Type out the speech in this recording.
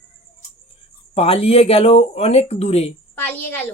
পালিয়ে গেল অনেক দূরে। পালিয়ে গেল।